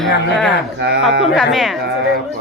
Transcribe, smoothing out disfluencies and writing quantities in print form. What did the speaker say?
งามงาม ครับ ขอบคุณค่ะแม่ ครับ